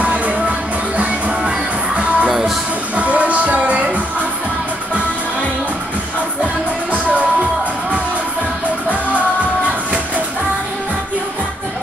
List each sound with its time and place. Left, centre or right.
0.0 s music: right
2.2 s music: centre
3.0 s music: right
6.4 s music: right